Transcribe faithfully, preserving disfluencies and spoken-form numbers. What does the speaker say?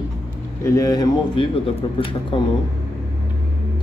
Ele é removível, dá pra puxar com a mão.